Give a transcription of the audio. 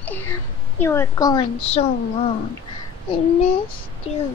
You were gone so long. I missed you.